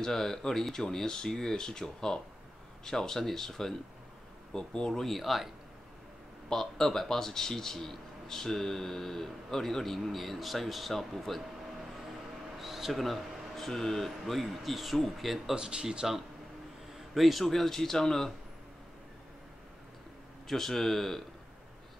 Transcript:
在2019年11月19号下午3点10分，我播《论语爱》287集，是2020年3月13号部分。这个呢是《论语》第15篇27章。《论语》15篇27章呢，就是。